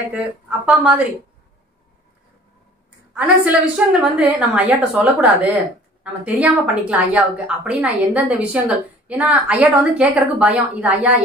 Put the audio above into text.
எனக்கு அப்பா மாதிரி. ஆனா சில விஷயங்கள் வந்து நம்ம ஐயாட்ட சொல்லக்கூடாது, நம்ம தெரியாம பண்ணிக்கலாம் ஐயாவுக்கு அப்படின்னு நான் எந்தெந்த விஷயங்கள், ஏன்னா ஐயாட்ட வந்து கேட்கறதுக்கு பயம், இது ஐயா.